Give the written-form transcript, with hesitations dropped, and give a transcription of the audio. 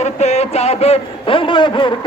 করতে চাবে তোমায়।